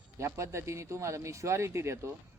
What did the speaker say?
या पद्धतीने तुम्हाला मी शुअरिटी देतो.